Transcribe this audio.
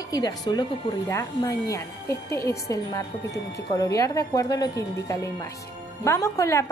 Y de azul lo que ocurrirá mañana. Este es el marco que tienen que colorear de acuerdo a lo que indica la imagen. Vamos con la